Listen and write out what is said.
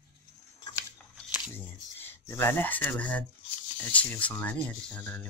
مزيان. دابا على حساب هادشي اللي وصلنا ليه، هذيك الهضرة اللي.